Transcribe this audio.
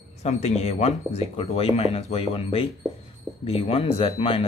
Something a1 is equal to y minus y1 by b1, z minus.